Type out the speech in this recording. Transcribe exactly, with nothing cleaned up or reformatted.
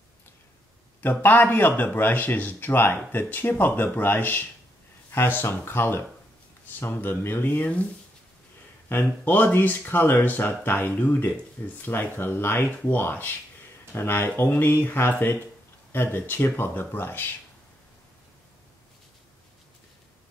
The body of the brush is dry. The tip of the brush has some color, some vermilion, and all these colors are diluted. It's like a light wash, and I only have it at the tip of the brush.